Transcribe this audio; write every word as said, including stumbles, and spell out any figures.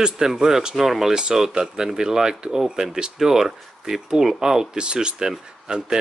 System works normally so that when we like to open this door, we pull out the system and then